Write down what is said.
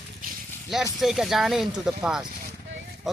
Let's take a journey into the past.